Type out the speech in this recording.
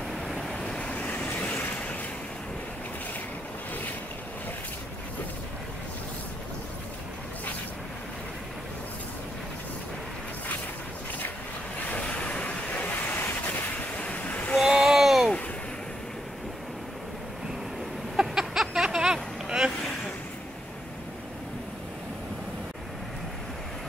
Wow!